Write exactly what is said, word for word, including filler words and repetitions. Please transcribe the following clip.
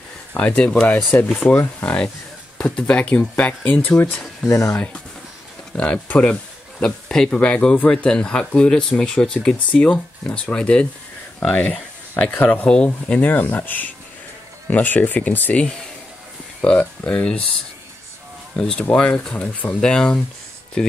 I did what I said before. I put the vacuum back into it, and then I, I put a, a paper bag over it, then hot glued it to make sure it's a good seal. And that's what I did. I I cut a hole in there. I'm not sh I'm not sure if you can see, but there's there's the wire coming from down.